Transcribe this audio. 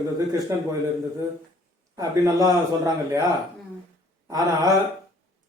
இருந்தது, கிருஷ்ணன் கோயில் இருந்தது அப்படின்னு எல்லாம் சொல்றாங்க இல்லையா? ஆனால்